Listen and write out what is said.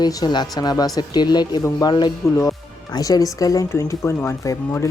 হয়েছে লাক্সানা বাসের টেল লাইট এবং বার লাইটগুলো। আইসার skyline 20.15 model.